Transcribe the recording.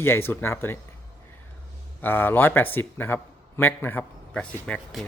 ใหญ่สุดนะครับตัวนี้180นะครับแม็กนะครับ80แม็กนี่